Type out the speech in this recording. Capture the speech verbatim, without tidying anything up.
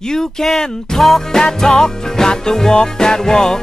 You can talk that talk, you got to walk that walk.